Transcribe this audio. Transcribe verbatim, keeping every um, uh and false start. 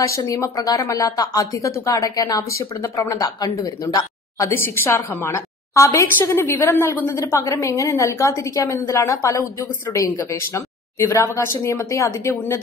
നിയമപ്രകാരമല്ലാത്ത അധിക തുക അടയ്ക്കാൻ ആവശ്യപ്പെടുന്ന പ്രവണത കണ്ടുവരുന്നുണ്ട്. അത് ശിക്ഷാർഹമാണ്. അപേക്ഷകന് വിവരം നൽകുന്നതിന് പകരം എങ്ങനെ നൽകാതിരിക്കാമെന്നതിലാണ് പല ഉദ്യോഗസ്ഥരുടെയും ഗവേഷണം. വിവരാവകാശ നിയമത്തെ അതിന്റെ ഉന്നത.